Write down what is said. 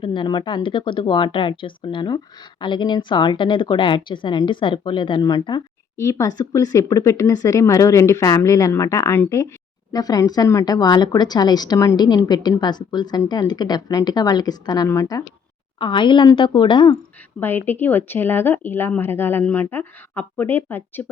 ఉందనమాట. అందుకే కొద్దిగా వాటర్ యాడ్ చేసుకున్నాను. అలాగే నేను సాల్ట్ అనేది కూడా యాడ్ చేశానండి, సరిపోలేదనమాట. ఈ పసుపు పులుసు ఎప్పుడు పెట్టినా సరే మరో 2 ఫ్యామిలీలు అనమాట, అంటే నా ఫ్రెండ్స్ అనమాట, వాళ్ళకు కూడా చాలా ఇష్టం అండి నేను పెట్టిన పసుపు పులుసు అంటే. అందుకే డెఫినెట్గా వాళ్ళకి ఇస్తానన్నమాట. ఆయిల్ అంతా కూడా బయటికి వచ్చేలాగా ఇలా మరగాలన్నమాట. అప్పుడే పచ్చి